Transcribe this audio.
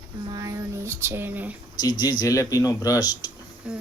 Mayonnaise છે ને. Cheesy જેલેપીનો બ્રસ્ટ.